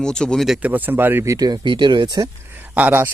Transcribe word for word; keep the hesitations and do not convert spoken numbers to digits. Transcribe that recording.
উঁচু ভূমি দেখতে পাচ্ছেন, বাড়ির ভিটে ভিটে রয়েছে। আর।